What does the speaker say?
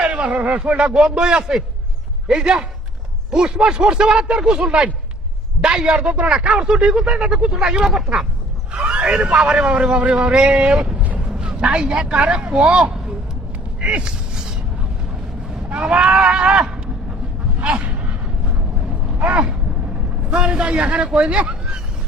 শরীরটা গন্ধই আছে। এই যে পুষ্পা সরষে বাড়াতে আর গোসল নাই, ডাইয়ার যন্ত্রণা, কাপড় চুটি গুলতে না গোসল নাই কিবা করতাম। এই রে বাবারে বাবারে বাবারে বাবারে, ডাইয়া কারে কো, ইস বাবা, আহ, আহ, আরে ডাইয়া কারে কই রে।